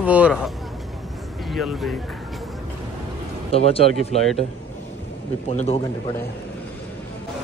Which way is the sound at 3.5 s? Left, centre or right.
Centre.